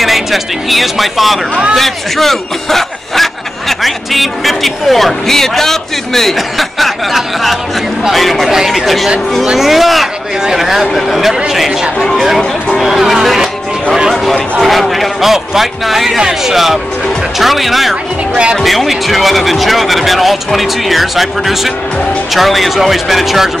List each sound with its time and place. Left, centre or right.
0.0 s speech: centre
12.0 s speech: centre
18.3 s speech: right
18.6 s speech: centre